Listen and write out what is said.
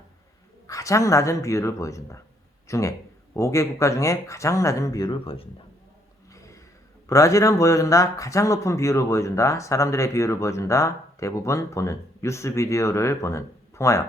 가장 낮은 비율을 보여준다. 중에 5개 국가 중에 가장 낮은 비율을 보여준다. 브라질은 보여준다. 가장 높은 비율을 보여준다. 사람들의 비율을 보여준다. 대부분 보는 뉴스 비디오를 보는 통하여.